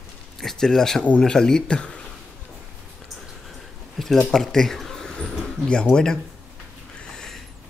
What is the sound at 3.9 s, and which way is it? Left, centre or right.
A man's voice, centre.